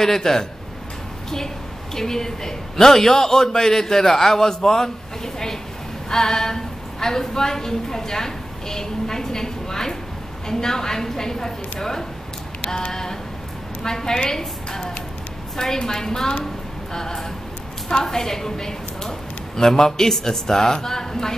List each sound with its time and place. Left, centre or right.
0.0 s a woman's voice: centre
2.0 s a woman's voice: centre
13.8 s a woman's voice: centre